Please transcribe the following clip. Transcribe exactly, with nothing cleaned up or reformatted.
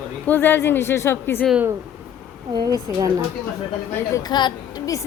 পূজার জিনিসের সব কিছু হয়ে গেছে গানা। এই যে খাট।